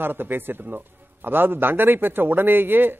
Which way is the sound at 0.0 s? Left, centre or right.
Right.